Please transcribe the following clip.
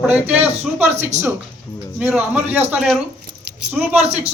ఇప్పుడైతే సూపర్ 6 మీరు అమలు చేస్తలేరు. సూపర్ 6.